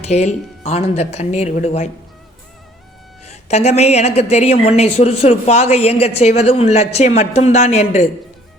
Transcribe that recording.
கேள், ஆனந்த கண்ணீர் விடுவாய். தங்கமே, எனக்கு தெரியும் உன்னை சுறுசுறுப்பாக இயங்கச் செய்வது உன் லட்சியம் மட்டும்தான் என்று.